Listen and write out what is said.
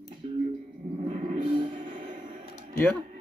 Yeah.